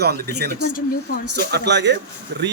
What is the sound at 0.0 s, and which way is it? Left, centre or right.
A man's voice, right.